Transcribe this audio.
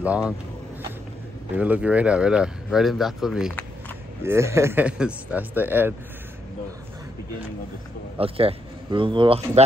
Long. You're gonna look right at, right there, right in back of me. Yes, that's the end. The beginning of the store. Okay, we're gonna go walk back.